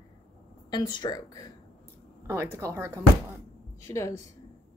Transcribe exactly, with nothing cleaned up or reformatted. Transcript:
And stroke. I like to call her a kumquat. She does.